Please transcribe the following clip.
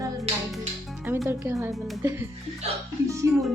আমি তোর কে হয় বলে দে। পিসিমণি।